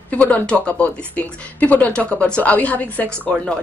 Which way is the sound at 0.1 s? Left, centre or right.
Left.